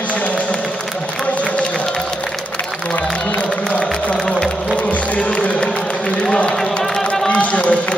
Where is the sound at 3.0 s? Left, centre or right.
Left.